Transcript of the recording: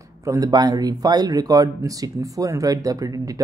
From the binary file, record in statement 4 and write the updated data.